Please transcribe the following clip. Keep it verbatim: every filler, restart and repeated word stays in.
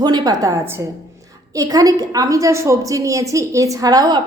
ধনে পাতা আছে। এখানে আমি যা সবজি নিয়েছি, এছাড়াও।